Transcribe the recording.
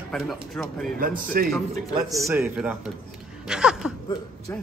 Better not drop any Let's see. Drumsticks. Let's see if it happens. But Jess.